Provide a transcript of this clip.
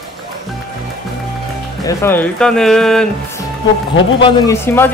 그래서 일단은 뭐 거부 반응이 심하지.